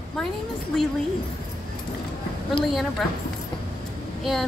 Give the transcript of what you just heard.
My name is Lily, or Leanna Brooks, and